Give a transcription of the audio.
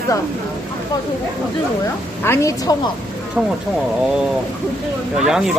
아빠 저거 고등어야? 아니, 청어. 청어, 청어. 야, 양이.